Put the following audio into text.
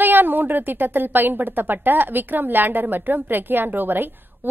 சந்திரயான் 3 திட்டத்தில் பயன்படுத்தப்பட்ட விக்ரம் லேண்டர் மற்றும் பிரக்யான் ரோவரை